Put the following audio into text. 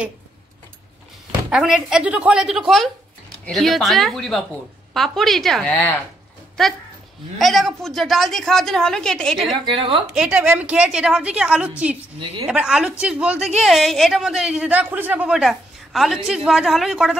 এখন এ দুটো খোল, এ দুটো খোল। এটা তো পানিপুরি পাপড়। পাপড় এটা? হ্যাঁ। তা এই দেখো পূজা ডাল দিয়ে খাওয়ার জন্য ভালো কি এটা? এটা আমি খেয়েছি, এটা ভাবছি কি আলুর চিপস। এবার আলুর চিপস বলতে গিয়ে এটার মধ্যে দাঁড়া খুলিস না বাবু, এটা আলুর চিপস ভাজা ভালো কি কটা।